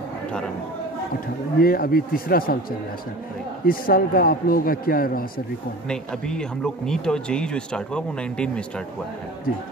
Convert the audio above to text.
18 में। 18, ये अभी तीसरा साल चल रहा है सर। इस साल का आप लोगों का क्या रहा सर रिकॉर्ड? नहीं, अभी हम लोग नीट और जेई जो स्टार्ट हुआ वो 19 में स्टार्ट हुआ है। जी।